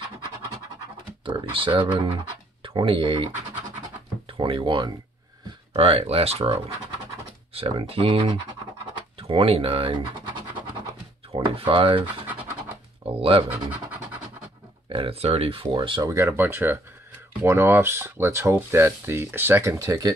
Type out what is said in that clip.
37, 28, 21. All right, last row. 17, 29, 25, 11, and a 34. So we got a bunch of one-offs. Let's hope that the second ticket